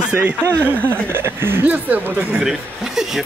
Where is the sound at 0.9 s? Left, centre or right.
Right.